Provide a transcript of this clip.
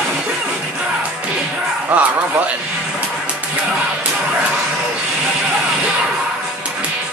Ah, wrong button.